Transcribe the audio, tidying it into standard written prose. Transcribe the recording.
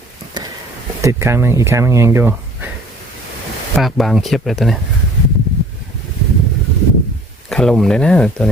ติดข้างหนึ่งอีกข้างหนึ่งยังอยู่ ปากบางเคียบเลยตัวนี้ ขลุ่มเลยนะตัวนี้.